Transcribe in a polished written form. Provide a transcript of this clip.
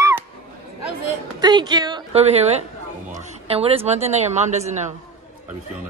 That was it. Thank you. Who are we here with? Omar. And what is one thing that your mom doesn't know? I be feeling.